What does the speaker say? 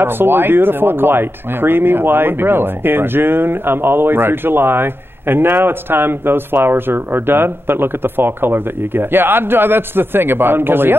Absolutely beautiful white, creamy white. Really? In June, all the way through July. And now it's time those flowers are done, but look at the fall color that you get. Yeah, that's the thing about, because the